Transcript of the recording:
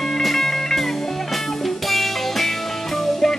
(no speech)